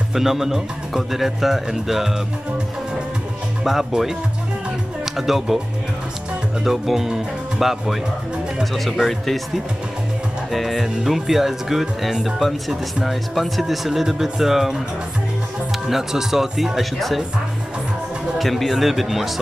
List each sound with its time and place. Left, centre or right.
0.1 s speech: centre
3.6 s speech: centre
5.1 s speech: centre
6.6 s speech: centre
10.5 s speech: centre
15.9 s speech: centre
18.4 s speech: centre